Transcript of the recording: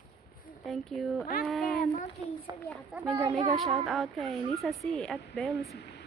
Thank you. And mega mega shout out kay Nisa C at Bell's.